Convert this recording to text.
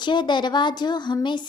દરવાજો હંમેશા.